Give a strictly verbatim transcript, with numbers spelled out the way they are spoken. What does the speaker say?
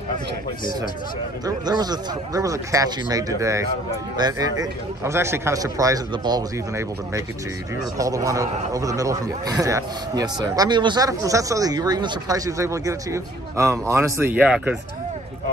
Yes, sir. There, there was a there was a catch you made today that it, it, I was actually kind of surprised that the ball was even able to make it to you. Do you recall the one over, over the middle from, from Jack? Yes, sir. I mean, was that was that something you were even surprised he was able to get it to you? Um, honestly, yeah, because.